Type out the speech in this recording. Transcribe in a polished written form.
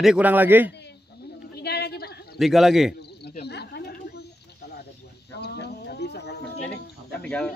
Jadi kurang lagi? Tiga lagi, Pak. Tiga lagi. Kan tinggal.